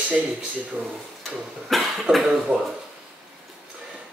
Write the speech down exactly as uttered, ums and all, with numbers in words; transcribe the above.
Eliksir to, to, to był wodę.